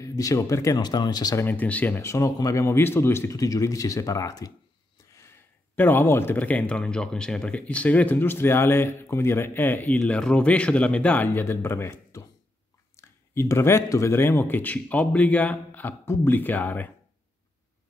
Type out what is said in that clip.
Dicevo, perché non stanno necessariamente insieme? Sono, come abbiamo visto, due istituti giuridici separati. Però a volte perché entrano in gioco insieme? Perché il segreto industriale, come dire, è il rovescio della medaglia del brevetto. Il brevetto vedremo che ci obbliga a pubblicare.